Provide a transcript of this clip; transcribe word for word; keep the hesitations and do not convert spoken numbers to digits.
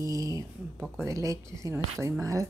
Y un poco de leche, si no estoy mal.